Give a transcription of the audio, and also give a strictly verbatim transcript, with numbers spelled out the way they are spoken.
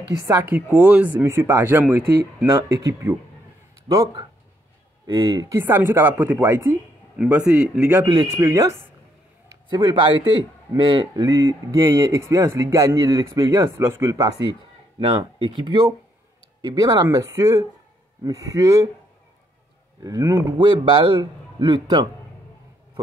Ki sa ki koz misye pa janm rete nan ekip yo? Donk, e, ki sa misye kapab pote pou Ayiti? M panse li gen anpil eksperyans. Se vre li pa rete, men li genyen eksperyans, li ganye de leksperyans lòske li pase nan ekip yo. Ebyen, madam, mesye, misye, nou dwe ba l le tan.